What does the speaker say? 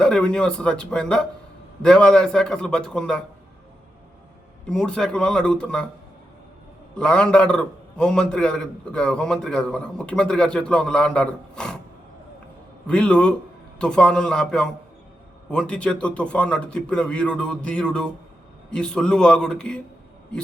Revenue వ్యవస్థ చచ్చిపోయిందా? దేవాదాయ శాఖ అసలు బతికుందా? ఈ మూడు శాఖల వాళ్ళని అడుగుతున్నా. Law and order హోంమంత్రి గారు మన ముఖ్యమంత్రి గారి చేతిలో ఉంది law and order. వీళ్ళు తుఫానులను ఆపాం, ఒంటి చేత్తో తుఫాను అటు తిప్పిన వీరుడు ధీరుడు, ఈ సొల్లు వాగుడికి ఈ